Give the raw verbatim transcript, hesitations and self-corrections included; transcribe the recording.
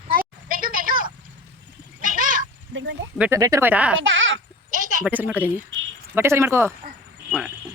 Bed bed ತರಕೋಯ್ತಾ? ಬಟ್ಟೆ ಸರಿ ಮಾಡ್ಕೋದೇನಿ, ಬಟ್ಟೆ ಸರಿ ಮಾಡ್ಕೋ.